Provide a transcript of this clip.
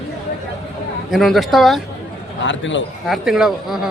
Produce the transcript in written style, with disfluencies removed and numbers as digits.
ಏನೊಂದು ಎಷ್ಟವ? 6 ತಿಂಗಳು. 6 ತಿಂಗಳವು. ಹಾಂ.